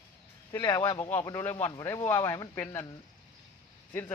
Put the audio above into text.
ที่แรกว่าบอกออกเป็นโดเรมอน บ่ได้ บ่ว่าให้มันเป็นอันสินส